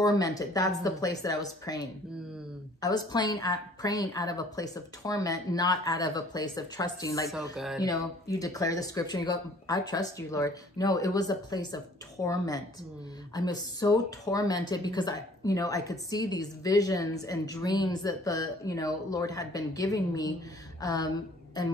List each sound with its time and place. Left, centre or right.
0.0 s speech: centre